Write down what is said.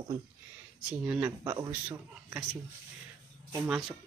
Kung sino nagpausok kasi pumasok.